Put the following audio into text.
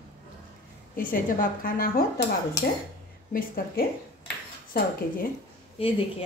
इसे जब आप खाना हो तब आप इसे मिक्स करके सर्व कीजिए। ये देखिए।